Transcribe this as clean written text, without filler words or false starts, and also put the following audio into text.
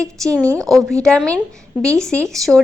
চিনি ও vitamin B6।